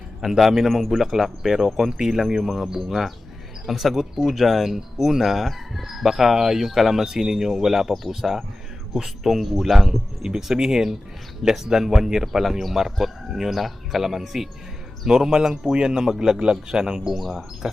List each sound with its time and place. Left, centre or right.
0.2 s speech: centre
17.2 s speech: centre